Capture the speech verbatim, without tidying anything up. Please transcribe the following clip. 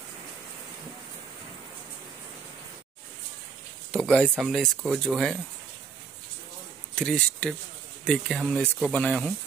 तो गाइस हमने इसको जो है थ्री स्टेप दे के हमने इसको बनाया हूँ।